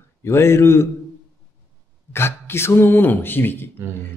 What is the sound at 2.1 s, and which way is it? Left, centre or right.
Speech, left.